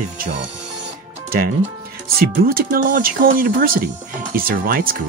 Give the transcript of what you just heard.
Job. Then, Cebu Technological University is the right school.